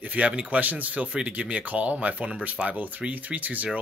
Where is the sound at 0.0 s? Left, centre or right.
Right.